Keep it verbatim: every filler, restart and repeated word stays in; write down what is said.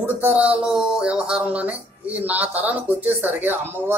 మూడు తరాల వ్యవహారంలోనే ఈ నా తరానికి వచ్చేసరికి అమ్మవారి.